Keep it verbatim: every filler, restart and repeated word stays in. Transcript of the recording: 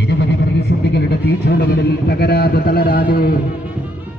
നിരവധി പ്രതിസന്ധികളുടെ തീച്ചൂളകളിൽ തകരാതെ തളരാതെ.